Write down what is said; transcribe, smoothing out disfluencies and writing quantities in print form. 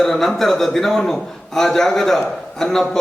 ನಂತರದ ದಿನವನ್ನು ಆ ಜಾಗದ ಅನ್ನಪ್ಪ.